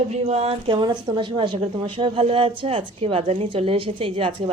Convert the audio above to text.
Everyone, কেমন আছো তোমরা সবাই? আশা করি তোমরা সবাই ভালো আছো। আজকে বাজার নিয়ে চলে এসেছে। এই যে আজকে।